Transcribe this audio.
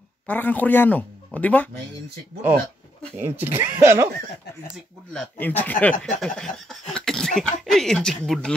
Para kang Koreano. O, di ba? May insik budlat. Oh. Inchik, ano? Insik budlat. Inchik. Inchik budlat.